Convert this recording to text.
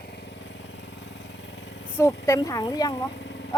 สูบเต็มถังหรือยังเนาะ